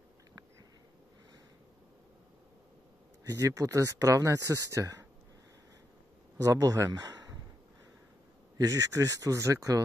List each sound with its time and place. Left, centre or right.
3.3 s speech: right
6.3 s speech: right
8.5 s speech: right